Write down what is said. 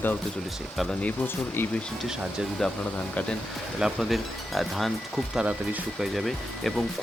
হতে চলেছে। কারণ এবছর এই মেশিনটির সাহায্যে যদি আপনারা ধান কাটেন তাহলে আপনাদের ধান খুব তাড়াতাড়ি শুকায় যাবে এবং।